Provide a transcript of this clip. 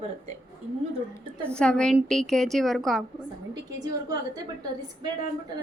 ಬರುತ್ತೆ. ಇನ್ನೂ ದೊಡ್ಡ ತನಕ. 70 ಕೆಜಿವರೆಗೂ ಆಗ್ಬೋದು. 70 ಕೆಜಿವರೆಗೂ ಆಗುತ್ತೆ. ಬಟ್ ರಿಸ್ಕ್ ಬೇಡ ಅಂದ್ಬಿಟ್ಟು.